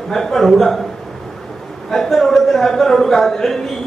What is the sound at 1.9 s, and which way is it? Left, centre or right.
Speech, centre.